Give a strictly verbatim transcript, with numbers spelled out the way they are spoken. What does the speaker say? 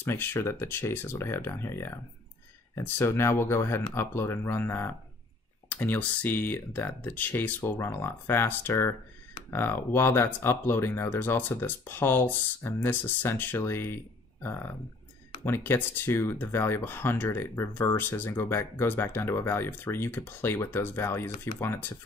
Make sure that the chase is what I have down here, yeah. And so now we'll go ahead and upload and run that, and you'll see that the chase will run a lot faster. Uh, while that's uploading though, there's also this pulse, and this essentially, um, when it gets to the value of a hundred, it reverses and go back, goes back down to a value of three. You could play with those values if you want it to.